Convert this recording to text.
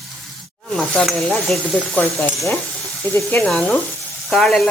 ಮಸಾಲೆ ಎಲ್ಲ ಜಡ್ಡು ಬಿಟ್ಕೊಳ್ತಾ ಇದೆ. ಇದಕ್ಕೆ ನಾನು ಕಾಳೆಲ್ಲ.